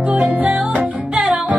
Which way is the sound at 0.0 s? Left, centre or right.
Right.